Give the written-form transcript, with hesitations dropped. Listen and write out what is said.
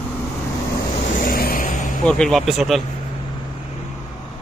और फिर वापस होटल।